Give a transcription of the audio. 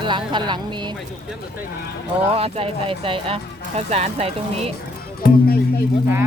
หลังคันหลังมี โอ้เอาใส่ใส่ใส่อ่ะข้าวสารใส่ตรงนี้ ครับ